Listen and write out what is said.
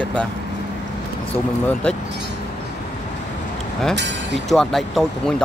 បាទសូមមើលបន្តិចហ៎ពីជាន់ដែកតូច6។